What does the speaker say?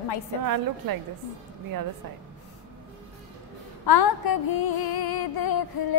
Myself. No, I look like this, the other side. आ कभी देख ले।